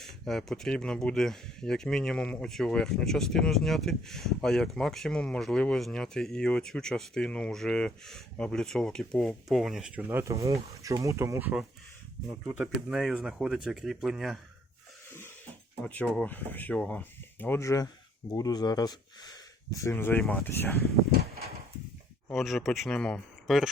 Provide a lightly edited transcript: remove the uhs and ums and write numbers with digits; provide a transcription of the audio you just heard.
Потрібно буде як мінімум оцю верхню частину зняти, а як максимум, можливо, зняти і оцю частину вже обліцовки повністю. Да? Чому? Тому що, ну, тут під нею знаходиться кріплення оцього всього. Отже, буду зараз цим займатися. Отже, почнемо.